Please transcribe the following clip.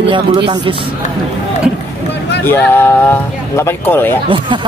Dunia bulu tangkis. Ya, nggak pakai kol ya.